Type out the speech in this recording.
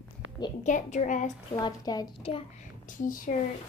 Get dressed, la da da da, t-shirt.